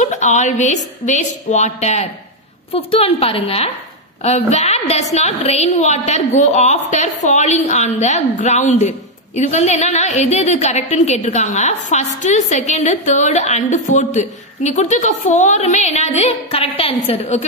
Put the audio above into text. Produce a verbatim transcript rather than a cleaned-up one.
Always waste water. Fifth one பாருங்க. Where does not rain water go after falling on the ground? இதுக்கு வந்து என்னன்னா எது எது கரெக்ட்னு கேட்டிருக்காங்க. First, second, third and fourth. இங்க கொடுத்துருக்க ஃபோருமே என்னது? Correct answer. Okay.